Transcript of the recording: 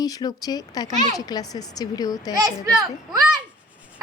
श्लोकचे तायकांदोचे क्लासेसचे व्हिडिओ तयार करत असते.